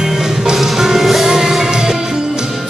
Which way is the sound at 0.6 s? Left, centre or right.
Centre.